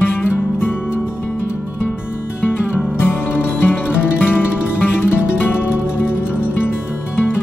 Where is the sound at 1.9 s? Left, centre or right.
Left.